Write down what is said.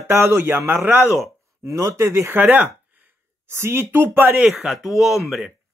Atado y amarrado, no te dejará. Si tu pareja, tu hombre,